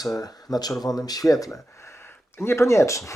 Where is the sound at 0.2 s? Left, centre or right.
Left.